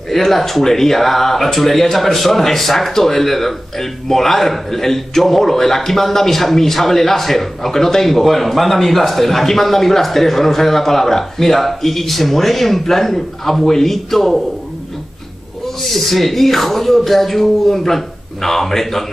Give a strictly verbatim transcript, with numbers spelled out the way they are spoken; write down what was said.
Eres la chulería, la... La chulería hecha persona. Exacto, el, el, el molar, el, el yo molo, el aquí manda mi, mi sable láser, aunque no tengo. Bueno, manda mi blaster. Aquí manda mi blaster, eso, que no sale la palabra. Mira. Y, y se muere ahí en plan abuelito. Uy, Sí. Hijo, yo te ayudo, en plan... No, hombre, no,